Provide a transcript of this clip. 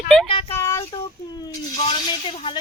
ঠান্ডা কাল তো গরমেতে ভালো।